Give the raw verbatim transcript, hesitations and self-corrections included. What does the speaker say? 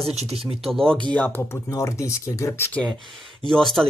Različitih mitologija poput nordijske, grčke i ostalih.